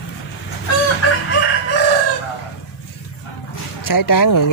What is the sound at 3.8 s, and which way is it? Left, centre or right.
Speech, left.